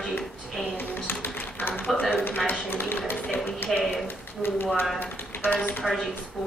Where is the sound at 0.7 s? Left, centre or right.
Left.